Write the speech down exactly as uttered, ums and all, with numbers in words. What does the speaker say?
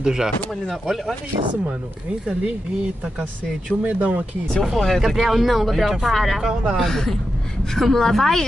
Já. Vamos ali na... Olha, olha isso, mano. Entra ali. Eita, cacete. O medão aqui. Se eu for reto aqui, Gabriel, não, Gabriel, para. O carro na água. Vamos lá, vai.